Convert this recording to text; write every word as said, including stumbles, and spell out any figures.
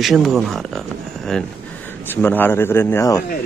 شي ندغو نهار تسمى نهار غير عاود.